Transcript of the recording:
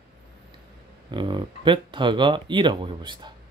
베타가 E라고 해봅시다.